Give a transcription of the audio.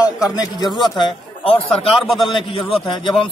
करने की जरूरत है और सरकार बदलने की जरूरत है। जब हम।